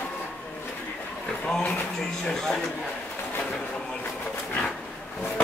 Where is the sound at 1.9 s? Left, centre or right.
Centre.